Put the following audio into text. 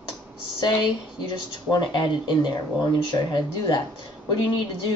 Say you just want to add it in there. Well, I'm going to show you how to do that. What you need to do